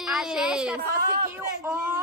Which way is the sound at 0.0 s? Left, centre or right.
Centre.